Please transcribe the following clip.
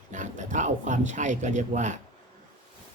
นะแต่ถ้าเอาความใช่ก็เรียกว่า